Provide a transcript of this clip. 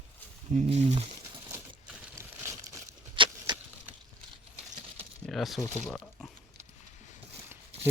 Ia solkoba.